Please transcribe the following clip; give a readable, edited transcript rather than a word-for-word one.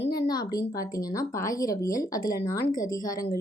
என்னென்ன அப்படின்னு பார்த்தீங்கன்னா, பாயிரவியல், அதில் 4 அதிகாரங்கள்.